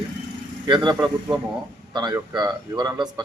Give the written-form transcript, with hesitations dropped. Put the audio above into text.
కేంద్ర ప్రభుత్వము తన యొక్క వివరణలో.